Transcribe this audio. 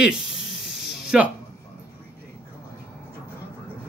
Ish.